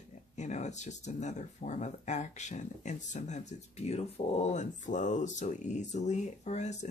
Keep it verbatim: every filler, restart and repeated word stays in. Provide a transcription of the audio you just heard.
You know, it's just another form of action. And sometimes it's beautiful and flows so easily for us.